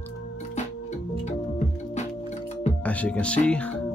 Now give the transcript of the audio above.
As you can see,